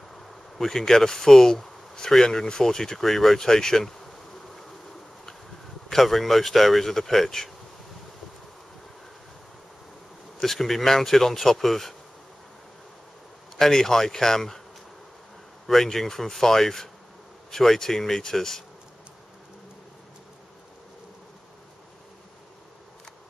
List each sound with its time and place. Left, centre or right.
0.3 s speech: centre
5.9 s speech: centre
10.3 s speech: centre
13.6 s speech: centre
15.6 s speech: centre